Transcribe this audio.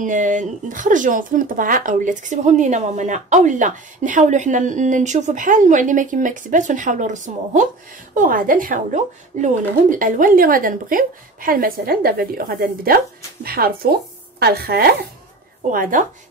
نخرجوهم في المطبعة او لا تكتبهم لينا مامانا، او لا نحاولوا حنا نشوفوا بحال المعلمة كما كتبات ونحاولوا نرسموهم، وغادا نحاولوا نلونوهم بالألوان اللي غادا نبغيو. بحال مثلا دابا غادا نبداو بحرف الخاء وغادا.